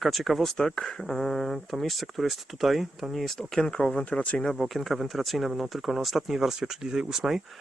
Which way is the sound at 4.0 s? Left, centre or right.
Left.